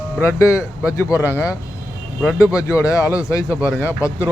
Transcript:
Bread bajji போடுறாங்க. Bread பஜ்ஜியோட அளவு சைஸை பாருங்கள். 10 ரூபா.